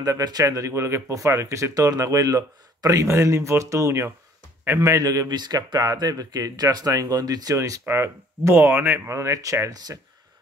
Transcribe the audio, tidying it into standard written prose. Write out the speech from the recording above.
90% di quello che può fare, perché se torna quello prima dell'infortunio è meglio che vi scappate, perché già sta in condizioni buone, ma non eccelse.